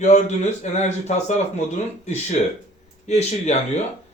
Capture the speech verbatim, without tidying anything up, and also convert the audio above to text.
Gördüğünüz enerji tasarruf modunun ışığı. Yeşil yanıyor.